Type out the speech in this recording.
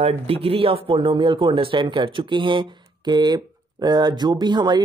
Degree of polynomial को understand कर चुके हैं कि जो भी हमारी।